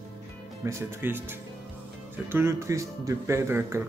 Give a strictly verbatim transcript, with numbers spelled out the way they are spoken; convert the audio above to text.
Mais c'est triste. C'est toujours triste de perdre quelqu'un.